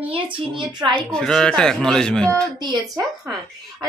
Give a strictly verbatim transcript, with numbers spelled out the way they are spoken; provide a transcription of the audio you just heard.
নিয়েছি, নিয়ে ট্রাই করছি, সেটার একটা তার জন্য acknowledgement। একটা দিয়েছে। হ্যাঁ, আর।